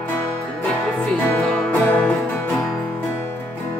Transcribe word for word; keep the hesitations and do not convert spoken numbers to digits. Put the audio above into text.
You make me feel alright.